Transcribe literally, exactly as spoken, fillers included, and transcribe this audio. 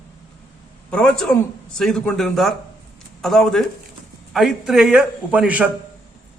பிரவச்சனம் செய்து கொண்டிருந்தார். அதாவது ஐத்ரேய உபனிஷத்.